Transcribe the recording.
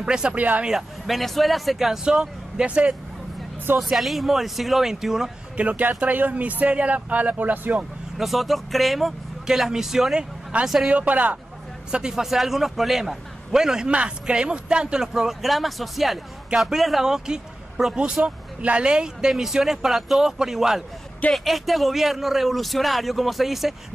Empresa privada. Mira, Venezuela se cansó de ese socialismo del siglo XXI que lo que ha traído es miseria a la población. Nosotros creemos que las misiones han servido para satisfacer algunos problemas. Bueno, es más, creemos tanto en los programas sociales que Capriles Radonski propuso la ley de misiones para todos por igual. Que este gobierno revolucionario, como se dice,